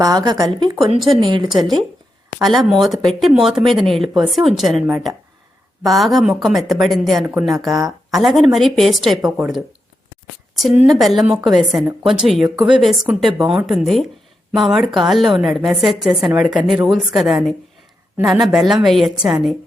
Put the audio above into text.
బాగా కలిపి కొంచెం నీళ్లు చల్లి అలా మూత పెట్టి మూత మీద నీళ్లు పోసి ఉంచానమాట. బాగా ముక్క మెత్తబడింది అనుకున్నాక, అలాగని మరీ పేస్ట్ అయిపోకూడదు. చిన్న బెల్లం ముక్క వేశాను. కొంచెం ఎక్కువే వేసుకుంటే బాగుంటుంది. మా వాడు కాల్లో ఉన్నాడు, మెసేజ్ చేశాను, వాడికి అన్ని రూల్స్ కదా అని, నాన్న బెల్లం వేయచ్చా అని.